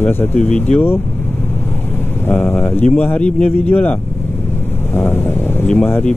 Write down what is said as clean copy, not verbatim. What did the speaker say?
Dalam satu video, 5 hari punya video lah. 5 hari.